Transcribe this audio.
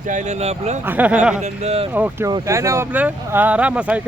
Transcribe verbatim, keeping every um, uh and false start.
Channel आपलं अभिनंदन. Okay okay. काय नाव आपलं? रामा सायकल.